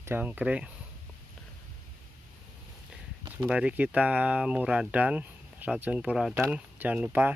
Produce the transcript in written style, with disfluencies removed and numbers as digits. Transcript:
Jangkrik. Sembari kita muradan, racun Furadan, jangan lupa